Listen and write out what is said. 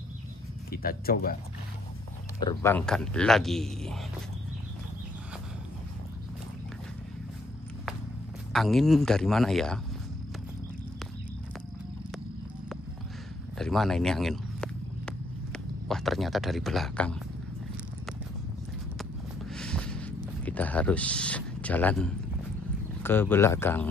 Kita coba terbangkan lagi. Angin dari mana ya? Dari mana ini angin? Wah, ternyata dari belakang. Kita harus jalan ke belakang.